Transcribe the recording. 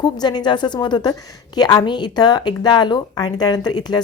खूप जणींचं असंच मत होतं की आम्ही इथं एकदा आलो आणि त्यानंतर इथल्या.